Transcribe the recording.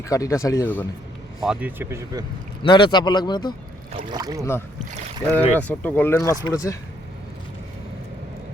কাঠিটা ছাড়িয়ে যাবে ওখানে। পা দিয়ে চেপে চেপে। না, এটা চাপা লাগবে না তো। না, একটা ছোট্ট গোল্ডেন মাছ পড়েছে।